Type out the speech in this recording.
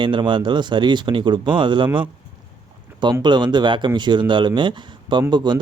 இயந்திரமாக இருந்தாலும் சர்வீஸ் பண்ணி கொடுப்போம். அது இல்லாமல் பம்பில் வந்து வேக்கம் இஷ்யூ இருந்தாலுமே பம்புக்கு வந்து.